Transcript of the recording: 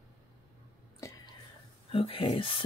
Okay, so.